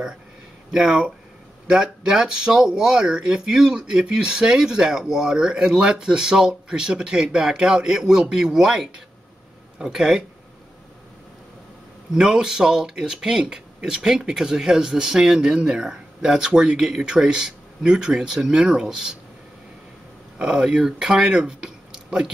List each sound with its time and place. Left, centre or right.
0.7 s speech: centre
12.1 s speech: centre
20.3 s speech: right